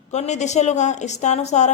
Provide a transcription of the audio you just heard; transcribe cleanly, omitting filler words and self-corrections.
కొన్ని దిశలుగా ఇష్టానుసారం.